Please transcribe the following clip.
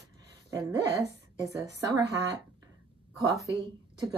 Then this is a summer hat coffee to go.